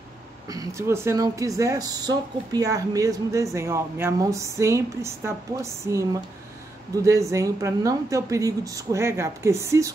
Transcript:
Se você não quiser, é só copiar mesmo o desenho. Ó, minha mão sempre está por cima do desenho para não ter o perigo de escorregar, porque se